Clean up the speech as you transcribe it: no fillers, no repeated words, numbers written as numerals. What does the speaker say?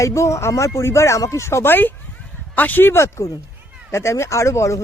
চাইবো আমার পরিবার আমাকে সবাই আশীর্বাদ করুন, যাতে আমি আরো বড়।